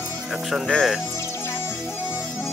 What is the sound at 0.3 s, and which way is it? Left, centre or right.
Music, centre.